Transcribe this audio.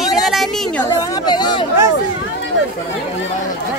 Viene la de niños. Le van a pegar.